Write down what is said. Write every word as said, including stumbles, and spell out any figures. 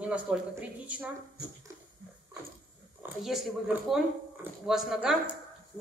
Не настолько критично. Если вы верхом, у вас нога